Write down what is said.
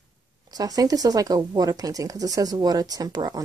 So I think this is like a water painting because it says water tempera on